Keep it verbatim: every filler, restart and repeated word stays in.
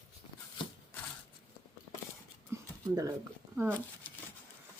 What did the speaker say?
இந்த அளவுக்கு. ஆ.